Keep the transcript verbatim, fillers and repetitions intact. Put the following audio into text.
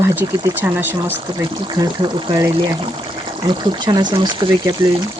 भाजी किती छान अशी मस्तपैकी खळखळ उकळलेली आहे आणि खूप छान असं मस्तपैकी आपली.